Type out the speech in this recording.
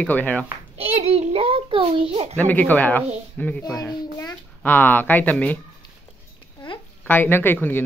ꯀꯧꯏ ꯍꯥꯏꯔꯣ? ꯑꯦꯔꯤꯅꯥ ꯀꯧꯏ꯫ ꯅꯪ ꯃꯤꯡ ꯀꯩ ꯀꯧꯏ ꯍꯥꯏꯔꯣ? ꯅꯪ ꯃꯤꯡ ꯀꯩ ꯀꯧꯏ ꯍꯥꯏꯔꯣ? ꯑꯦꯔꯤꯅꯥ꯫ ꯀꯥꯏ ꯇꯝꯃꯤ? ꯀꯥꯏ, ꯅꯪ ꯀꯩ ꯈꯨꯟꯒꯤꯅꯣ?